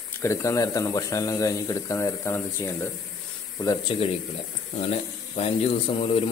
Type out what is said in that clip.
കിടക്കാൻ നേരത്താണ്, ഭക്ഷണമെല്ലാം കഴിഞ്ഞ് കിടക്കാൻ നേരത്താണ് ഇത് ചെയ്യേണ്ടത്. പുലർച്ചെ കഴിക്കില്ല. അങ്ങനെ 15 ദിവസം മുതൽ ഒരു